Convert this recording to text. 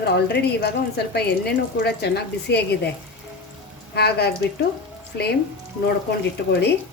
Already ಇವಾಗ ಒಂದು ಸ್ವಲ್ಪ ಎಣ್ಣೆನೂ ಕೂಡ ಚೆನ್ನಾಗಿ ಬಿಸಿಯಾಗಿದೆ, ಹಾಗಾಗಿಬಿಟ್ಟು ಫ್ಲೇಮ್ ನೋಡ್ಕೊಂಡು ಇಟ್ಕೊಳ್ಳಿ.